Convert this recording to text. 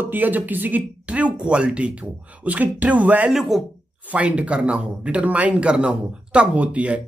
होती है जब किसी की ट्रू क्वालिटी को, उसकी ट्रू वैल्यू को फाइंड करना हो, डिटरमाइन करना हो, तब होती है।